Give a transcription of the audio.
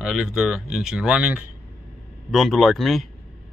I leave the engine running. Don't do like me.